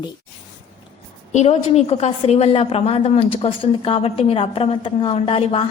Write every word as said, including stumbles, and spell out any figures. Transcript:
ఈరోజు మీకు ఒక స్త్రీ వల్ల ప్రమాదం ముంచుకొస్తుంది కాబట్టి మీరు అప్రమత్తంగా ఉండాలి. వాహన.